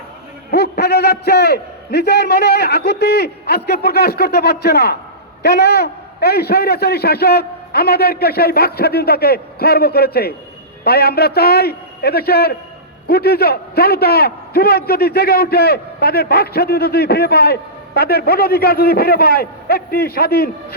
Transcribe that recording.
বুক ফেটে যাচ্ছে, নিজের মনে আকুতি আজকে প্রকাশ করতে পারছে না। কেন? এই স্বৈরাচারী শাসক আমাদেরকে সেই বাক স্বাধীনতাকে খর্ব করেছে। তাই আমরা চাই এদেশের কোটি জনতা, যুবক যদি জেগে উঠে, তাদের বাক স্বাধীনতা যদি ফিরে পায়, তাদের ভোটাধিকার যদি ফিরে পায়, একটি স্বাধীন।